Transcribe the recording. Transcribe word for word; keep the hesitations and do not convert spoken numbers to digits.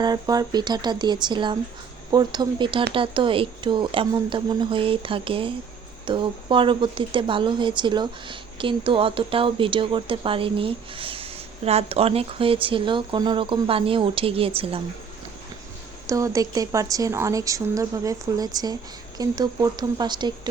করার পর পিঠাটা দিয়েছিলাম। প্রথম পিঠাটা তো একটু এমন তেমন হয়েই থাকে, তো পরবর্তীতে ভালো হয়েছিল, কিন্তু অতটাও ভিডিও করতে পারিনি। রাত অনেক হয়েছিল, কোনো রকম বানিয়ে উঠে গিয়েছিলাম। তো দেখতেই পাচ্ছেন অনেক সুন্দরভাবে ফুলেছে, কিন্তু প্রথম পাশটা একটু।